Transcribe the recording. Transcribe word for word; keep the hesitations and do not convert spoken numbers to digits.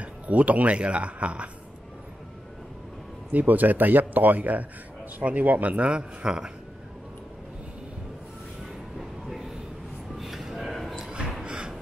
古董嚟㗎啦嚇。呢部就係第一代嘅 Sony Walkman 啦嚇。